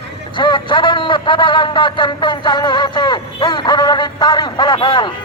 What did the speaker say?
যে জঘন্য propaganda campaign চালানো হয়েছে, এই ঘটনাটি তারই ফলাফল।